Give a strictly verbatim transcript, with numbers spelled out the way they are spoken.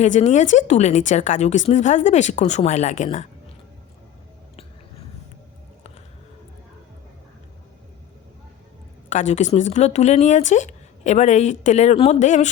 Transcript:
ভেজে নিয়েছি, তুলে নিচ্ছি। আর কাজু কিশমিশ ভাজতে বেশিক্ষণ সময় লাগে না। কাজু কিশমিশগুলো তুলে নিয়েছি। এবার এই তেলের মধ্যে আমি।